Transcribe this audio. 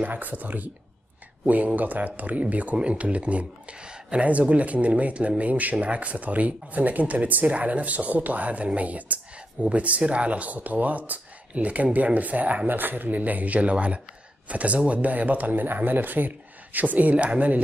معاك في طريق وينقطع الطريق بيكم انتوا الاتنين. أنا عايز أقول لك إن الميت لما يمشي معاك في طريق، فإنك أنت بتسير على نفس خطى هذا الميت، وبتسير على الخطوات اللي كان بيعمل فيها أعمال خير لله جل وعلا. فتزود بقى يا بطل من أعمال الخير. شوف إيه الأعمال اللي